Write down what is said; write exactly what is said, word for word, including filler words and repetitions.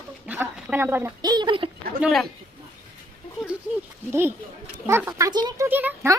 ওখানে নামতে পারবে না। এই ওখানে নোংরা। এই। পাঁচিল একটু দিয়ে দাও। না।